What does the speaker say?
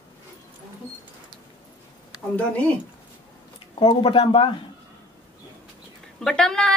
आमदनी कगो बटाम बा? बटम ना।